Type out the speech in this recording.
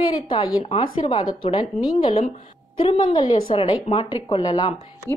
தாயின் ஆசீர்வாதத்துடன் நீங்களும் திருமங்கல்ய சரடை மாற்றிக்கொள்ளலாம்.